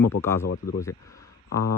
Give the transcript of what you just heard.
Показувати, друзі.